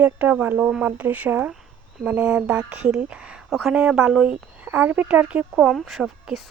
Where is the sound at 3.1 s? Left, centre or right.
Right.